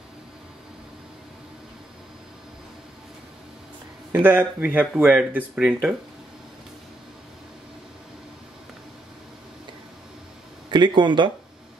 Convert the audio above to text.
In the app we have to add this printer. Click on the